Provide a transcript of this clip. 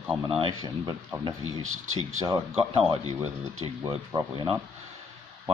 Combination, but I've never used the TIG, so I've got no idea whether the TIG works properly or not.